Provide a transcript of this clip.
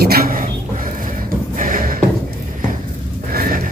Ito.